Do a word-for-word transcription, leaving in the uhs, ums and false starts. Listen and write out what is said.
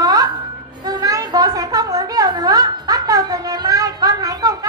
Từ nay bố sẽ không uống rượu nữa. Bắt đầu từ ngày mai con hãy cùng.